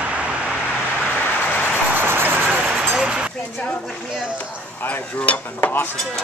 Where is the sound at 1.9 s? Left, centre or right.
Right.